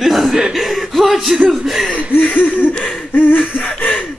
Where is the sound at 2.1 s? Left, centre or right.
Left.